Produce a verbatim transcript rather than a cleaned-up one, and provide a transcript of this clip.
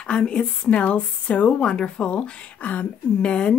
Um, it smells so wonderful. Um, men